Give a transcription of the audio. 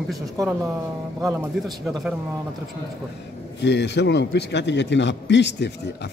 Πίσω στο σκορ, αλλά βγάλαμε αντίδραση και καταφέραμε να ανατρέψουμε το σκορ. Και θέλω να μου πεις κάτι για την απίστευτη.